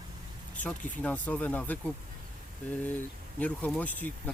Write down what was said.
Środki finansowe na wykup nieruchomości, na